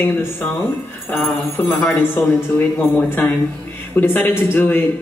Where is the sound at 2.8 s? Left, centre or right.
Left.